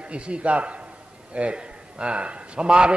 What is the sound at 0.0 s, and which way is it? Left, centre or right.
A man's voice, right.